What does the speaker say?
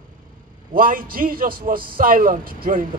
Why Jesus was silent during the